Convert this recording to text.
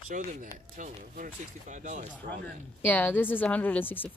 Show them that. Tell them $165 for all that. Yeah, this is 165.